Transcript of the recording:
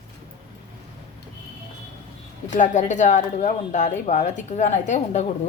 ఇట్లా గరిటె జారుడుగా ఉండాలి, బాగా తిక్కుగానైతే ఉండకూడదు.